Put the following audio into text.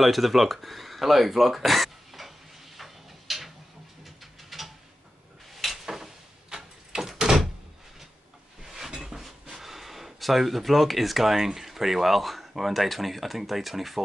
Hello to the vlog. Hello, vlog. So the vlog is going pretty well. We're on day 20, I think day 24.